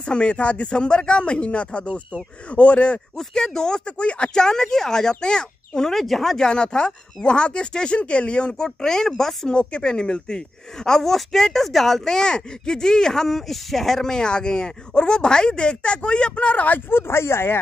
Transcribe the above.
समय था, दिसंबर का महीना था दोस्तों, और उसके दोस्त कोई अचानक ही आ जाते हैं। उन्होंने जहां जाना था वहां के स्टेशन के लिए उनको ट्रेन बस मौके पे नहीं मिलती। अब वो स्टेटस डालते हैं कि जी हम इस शहर में आ गए हैं, और वो भाई देखता है कोई अपना राजपूत भाई आया है।